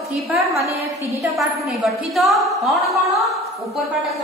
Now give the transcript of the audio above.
Three part ମାନେ ତିନିଟା ପାର୍ଟକୁ ନେଇ ଗଠିତ। କଣ କଣ? ଉପର ପାର୍ଟ।